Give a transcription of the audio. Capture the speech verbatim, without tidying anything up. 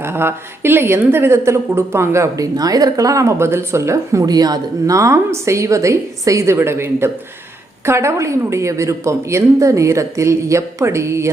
இல்லை எந்த விதத்தில் கொடுப்பாங்க அப்படின்னா இதற்கெல்லாம் நம்ம பதில் சொல்ல முடியாது. நாம் செய்வதை செய்துவிட வேண்டும். கடவுளினுடைய விருப்பம் எந்த நேரத்தில் எப்படி.